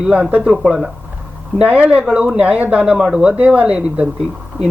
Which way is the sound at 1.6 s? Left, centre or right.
Right.